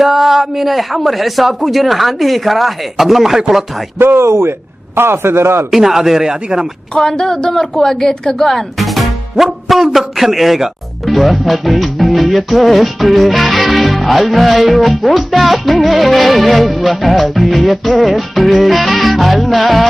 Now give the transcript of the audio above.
Minay Xamar xisaab ku jirin waxaan dhihi karaahe. Adna maxay kula tahay? Boowe aa federaal. Inaa adeeray adigana. Qoondada dumarku waa geedka go'an. War bal dadkan eega. Wahadiya teestuye halnayu ku dhaafine, wahadiya teestuye halna.